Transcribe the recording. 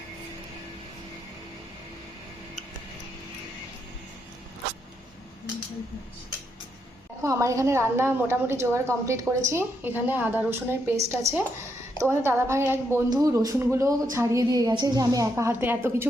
দেখো আমার এখানে রান্না মোটামুটি জোগাড় কমপ্লিট করেছি। এখানে আদা রসুনের পেস্ট আছে। তোমাদের দাদা ভাইয়ের এক বন্ধু রসুনগুলো ছাড়িয়ে দিয়ে গেছে যে আমি একা হাতে এত কিছু।